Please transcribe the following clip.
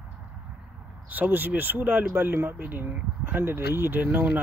Sabu si ɓe suuɗaali ɓalli maɓɓe ɗin, hannde ɗe yiide nawna.